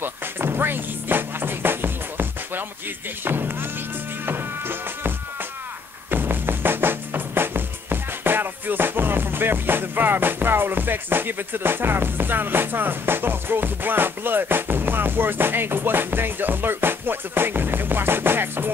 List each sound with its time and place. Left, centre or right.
0.0 s music: right